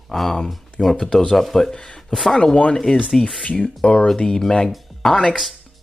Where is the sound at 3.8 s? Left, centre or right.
Left.